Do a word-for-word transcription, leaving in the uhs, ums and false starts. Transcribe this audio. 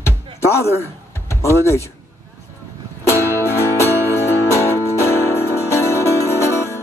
Father, Mother Nature.